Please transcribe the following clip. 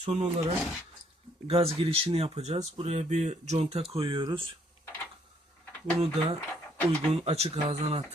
Son olarak gaz girişini yapacağız. Buraya bir conta koyuyoruz. Bunu da uygun açık ağız anahtarı.